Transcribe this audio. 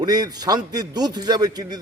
উনি শান্তির দূত হিসাবে চিহ্নিত।